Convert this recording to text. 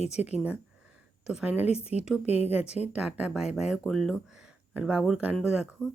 পেয়েছে কি না। তো ফাইনালি সিটও পেয়ে গেছে, টাটা বাই বাইও করলো। আর বাবুর কাণ্ড দেখো।